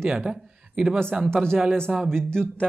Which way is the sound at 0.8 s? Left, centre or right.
Right.